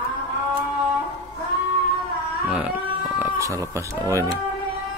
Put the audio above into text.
Nah, nggak bisa lepas. Oh, ini.